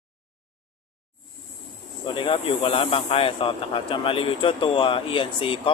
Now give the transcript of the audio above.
สวัสดีครับ อยู่กับร้านบางคายแอร์ซอฟนะครับ จะมารีวิวเจ้าตัว ENC ก๊อก